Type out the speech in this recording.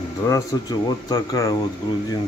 Здравствуйте, вот такая вот грудинка.